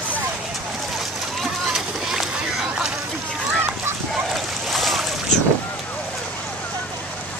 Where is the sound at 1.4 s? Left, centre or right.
Centre.